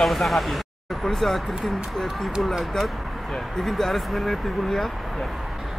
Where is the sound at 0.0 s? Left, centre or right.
Centre.